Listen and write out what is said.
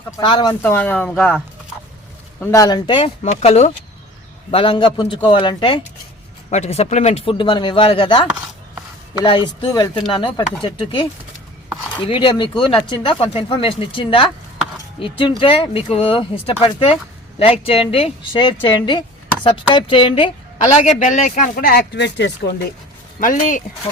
సారవంతంగా ఉండాలంటే, మొక్కలు బలంగా పుంజుకోవాలంటే వాటికి సప్లిమెంట్ ఫుడ్ మనం ఇవ్వాలి కదా. ఇలా ఇస్తూ వెళ్తున్నాను ప్రతి చెట్టుకి. ఈ వీడియో మీకు నచ్చిందా? కొంత ఇన్ఫర్మేషన్ ఇచ్చిందా? ఇచ్చుంటే మీకు ఇష్టపడితే లైక్ చేయండి, షేర్ చేయండి, సబ్స్క్రైబ్ చేయండి. అలాగే బెల్ ఐకాన్ కూడా యాక్టివేట్ చేసుకోండి. మళ్ళీ.